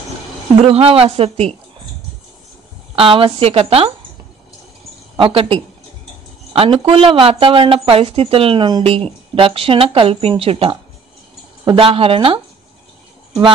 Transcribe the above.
గృహ వసతి ఆవశ్యకత. 1. అనుకూల వాతావరణ పరిస్థితుల నుండి రక్షణ కల్పించుట. ఉదాహరణ.